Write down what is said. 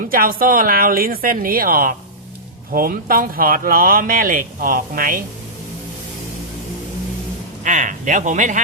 จะเอาโซ่ราวลิ้นเส้นนี้ออก ผมต้องถอดล้อแม่เหล็กออกไหม เดี๋ยวผมให้